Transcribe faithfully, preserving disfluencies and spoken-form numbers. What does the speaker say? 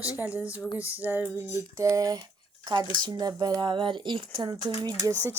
Hoş geldiniz. Bugün sizlerle birlikte kardeşimle beraber ilk tanıtım videosu.